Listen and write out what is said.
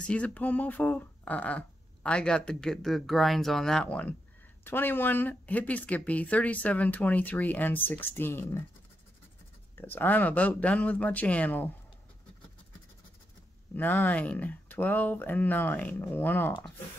He's a Pomofo? Uh-uh. I got the grinds on that one. 21, Hippy Skippy, 37, 23, and 16. Because I'm about done with my channel. 9, 12, and 9. One off.